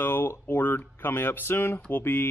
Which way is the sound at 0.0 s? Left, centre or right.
Left.